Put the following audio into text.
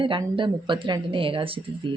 2:32 Ekadashi തിഥി.